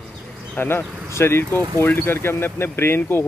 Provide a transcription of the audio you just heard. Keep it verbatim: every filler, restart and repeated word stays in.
है ना, शरीर को होल्ड करके हमने अपने ब्रेन को।